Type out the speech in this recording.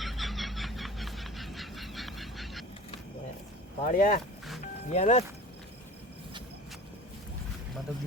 પાળિયા બિયાનસ.